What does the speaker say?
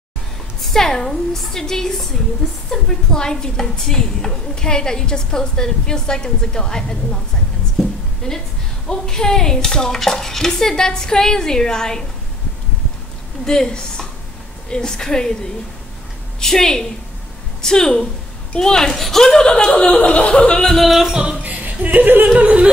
So, Mr. DC, this is a reply video to you, okay, that you just posted a few seconds ago. Not seconds, minutes. Okay, so you said that's crazy, right? This is crazy. 3, 2, 1.